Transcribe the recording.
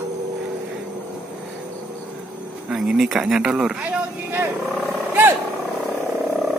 Nah, ini gak nyantol lur.